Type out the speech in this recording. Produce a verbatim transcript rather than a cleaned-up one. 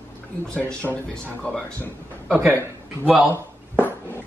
Oops, I just joined a FaceTime call by accident. Okay, well,